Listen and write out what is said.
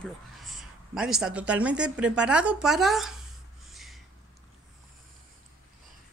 ¿Vale? Está totalmente preparado para.